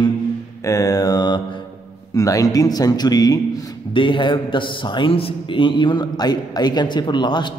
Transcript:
19th century they have the science. Even I can say for last